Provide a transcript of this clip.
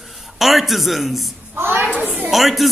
Artisans. Artisans.